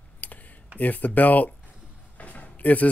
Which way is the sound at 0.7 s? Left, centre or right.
Left.